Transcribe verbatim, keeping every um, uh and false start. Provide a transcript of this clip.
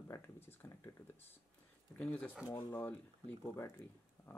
Battery which is connected to this. You can use a small uh, LiPo battery. Uh,